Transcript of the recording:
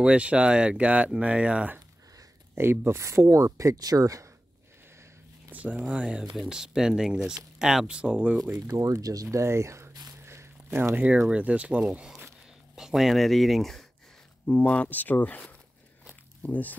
Wish I had gotten a before picture. So I have been spending this absolutely gorgeous day out here with this little planet-eating monster. This